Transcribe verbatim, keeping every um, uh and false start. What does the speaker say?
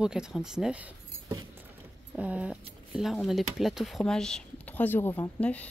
quatre-vingt-dix-neuf. Euh, là, on a les plateaux fromage, trois euros vingt-neuf.